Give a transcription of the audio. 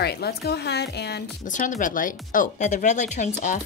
All right, let's go ahead and let's turn on the red light. Oh, yeah, the red light turns off.